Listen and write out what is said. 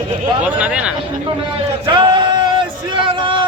घोषणा दे ना. जय सियाराम.